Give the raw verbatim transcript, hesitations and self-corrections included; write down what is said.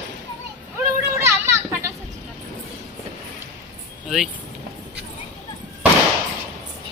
விடு விடு விடு, அம்மா பட்டாசு. அது.